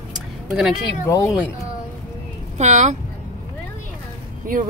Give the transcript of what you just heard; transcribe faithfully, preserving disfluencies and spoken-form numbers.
We're gonna keep rolling. Huh? I'm really hungry. You're